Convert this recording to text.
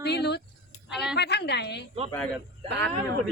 ตีรุด ไปทางไหน ไปกัน ตาเดียว